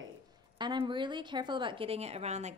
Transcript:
And I'm really careful about getting it around